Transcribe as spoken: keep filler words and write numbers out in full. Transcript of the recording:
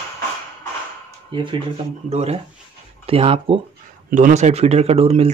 ये फीडर का डोर है, तो यहाँ आपको दोनों साइड फीडर का डोर मिलता।